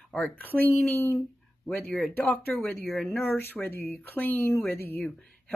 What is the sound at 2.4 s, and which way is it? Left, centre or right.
Speech, left.